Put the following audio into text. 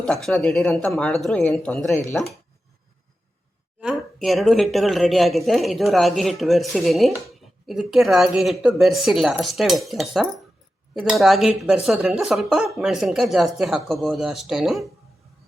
ತಕ್ಷಣ ದಿಢೀರಂತ ಮಾಡಿದ್ರೂ ಏನು ತೊಂದರೆ ಇಲ್ಲ. ಈಗ ಎರಡು ಹಿಟ್ಟುಗಳು ರೆಡಿಯಾಗಿದೆ. ಇದು ರಾಗಿ ಹಿಟ್ಟು ಬೆರೆಸಿದ್ದೀನಿ, ಇದಕ್ಕೆ ರಾಗಿ ಹಿಟ್ಟು ಬೆರೆಸಿಲ್ಲ, ಅಷ್ಟೇ ವ್ಯತ್ಯಾಸ. ಇದು ರಾಗಿ ಹಿಟ್ಟು ಬೆರೆಸೋದ್ರಿಂದ ಸ್ವಲ್ಪ ಮೆಣಸಿನ್ಕಾಯಿ ಜಾಸ್ತಿ ಹಾಕ್ಕೋಬೋದು ಅಷ್ಟೇ.